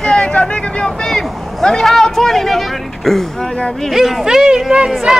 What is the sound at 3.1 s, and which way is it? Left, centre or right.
Speech, centre.